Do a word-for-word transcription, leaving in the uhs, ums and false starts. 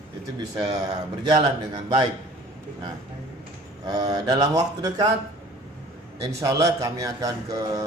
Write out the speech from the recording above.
Itu bisa berjalan dengan baik. Nah, eh, dalam waktu dekat, insya Allah kami akan ke.